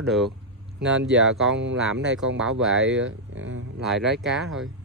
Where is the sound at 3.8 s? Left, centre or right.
Centre.